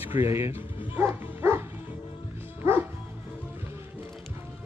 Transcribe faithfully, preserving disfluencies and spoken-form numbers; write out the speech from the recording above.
Created.